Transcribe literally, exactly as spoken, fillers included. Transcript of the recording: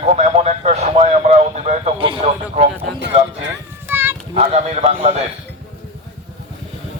এখন এমন একটা সময় আমরা অতিবাহিত করতে অতিক্রম করতে যাচ্ছি, আগামীর বাংলাদেশ।